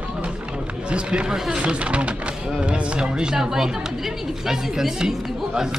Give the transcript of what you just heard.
This paper is so strong. It's the original one. As you can see, as